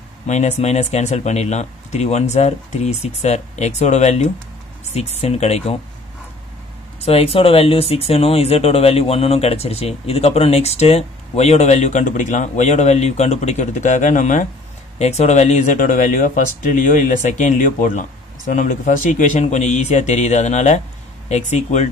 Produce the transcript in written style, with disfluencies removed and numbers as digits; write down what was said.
Minus minus cancel பண்ணிடலாம். 3 1 are 3 6 are, எக்ஸோட value 6ன்னு கிடைக்கும். ஸோ எக்ஸோட வேல்யூ 6னும் இசட்டோட வேல்யூ 1னும் கிடச்சிருச்சு. இதுக்கப்புறம் நெக்ஸ்ட்டு ஒய்யோட வேல்யூ கண்டுபிடிக்கலாம். ஒய்யோட வேல்யூ கண்டுபிடிக்கிறதுக்காக நம்ம எக்ஸோட வேல்யூ இசட்டோட வேல்யூவை ஃபர்ஸ்ட்லேயோ இல்லை செகண்ட்லேயோ போடலாம். ஸோ நம்மளுக்கு ஃபர்ஸ்ட் ஈக்குவேஷன் கொஞ்சம் ஈஸியாக தெரியுது. அதனால் எக்ஸ் ஈக்குவல்